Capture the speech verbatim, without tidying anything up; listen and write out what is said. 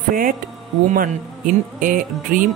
Fat Woman in a Dream.